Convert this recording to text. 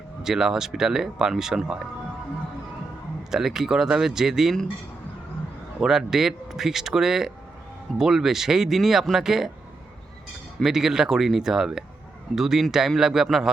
জেলা হসপিটালে পারমিশন হয়। তাহলে কী করাতে হবে? যেদিন ওরা ডেট ফিক্সড করে বলবে সেই দিনই আপনাকে মেডিকেলটা করিয়ে নিতে হবে। দুদিন টাইম লাগবে আপনার।